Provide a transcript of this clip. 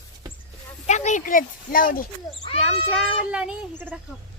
टाका इकडेच लावू दे. ते आमच्या वडिलांनी इकडे दाखव.